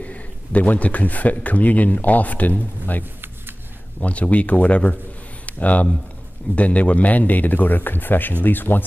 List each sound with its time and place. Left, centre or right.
0.0 s speech: left